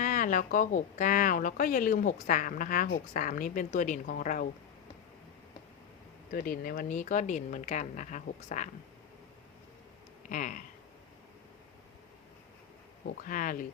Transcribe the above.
แล้วก็ 69 แล้วก็อย่าลืม 63 นะคะ 63 นี้เป็นตัวเด่นของเรา ตัวเด่นในวันนี้ก็เด่นเหมือนกันนะคะ 63 65 หรือ